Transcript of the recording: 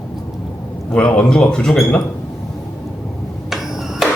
뭐야, 원두가 부족했나?